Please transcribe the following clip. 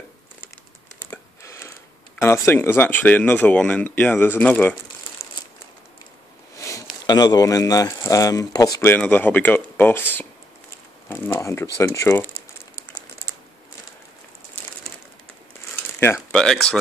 And I think there's actually another one in, yeah, there's another one in there, possibly another Hobby Boss. I'm not 100% sure. Yeah, but excellent.